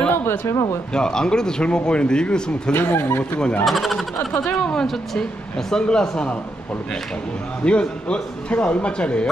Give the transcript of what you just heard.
젊어 보여, 젊어 보여. 야, 안 그래도 젊어 보이는데 이거 있으면 더 젊어 보이면 어떡하냐? 아, 더 젊어 보면 좋지. 야, 선글라스 하나 골라봅시다. 이건 태가 얼마짜리예요?